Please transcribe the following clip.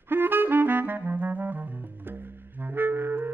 (no speech)